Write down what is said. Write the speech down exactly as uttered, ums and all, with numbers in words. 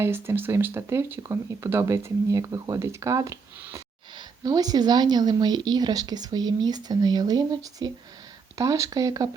З цим своїм штативчиком, і подобається мені, як виходить кадр. Ну ось і зайняли мої іграшки своє місце на ялиночці. Пташка, яка